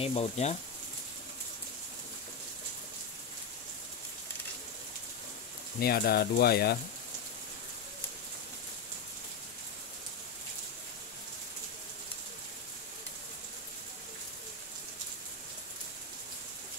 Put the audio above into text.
Ini bautnya. Ini ada dua ya.